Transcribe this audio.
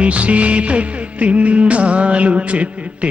നിശീതത്തിൻ നാലുകെട്ടിൽ.